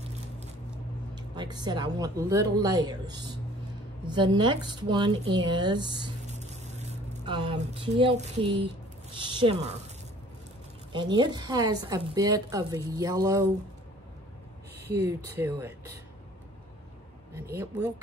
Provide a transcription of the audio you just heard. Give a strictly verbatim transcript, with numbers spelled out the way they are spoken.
Like I said, I want little layers. The next one is um, T L P Shimmer. And it has a bit of a yellow hue to it. And it will